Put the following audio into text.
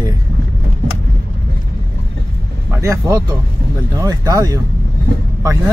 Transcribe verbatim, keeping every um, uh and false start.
Varias fotos del nuevo estadio. Página.